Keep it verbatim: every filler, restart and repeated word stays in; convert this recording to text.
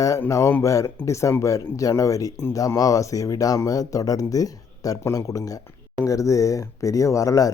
November, December, ஜனவரி இந்த அமாவாசையை விடாமல் தொடர்ந்து தர்ப்பணம் கொடுங்க. ங்கிறது பெரிய வரலாறு.